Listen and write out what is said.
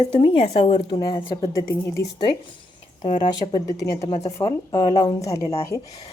तुम्ही असा वरतून अशा पद्धतीने हे दिसतोय. तर अशा पद्धतीने आता माझा फॉल लावून झालेला आहे.